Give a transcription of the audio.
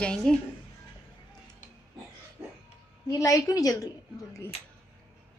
जाएंगे। ये लाइट क्यों नहीं जल रही? जल गई।